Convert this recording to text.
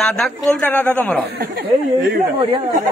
ରାଧା କୋଉଟା ରାଧା ତମର?